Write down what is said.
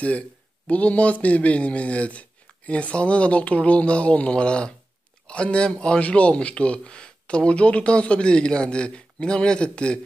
Bulunmaz bir veli nimet. İnsanlığı da doktorluğunda 10 numara. Annem anjilo olmuştu. Taburcu olduktan sonra bile ilgilendi. Beni ameliyat etti.